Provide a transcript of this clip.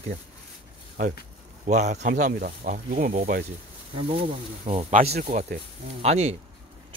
그냥. 아유, 와, 감사합니다. 아, 이거만 먹어봐야지. 그냥 먹어봐. 맛있을 것 같아. 아니.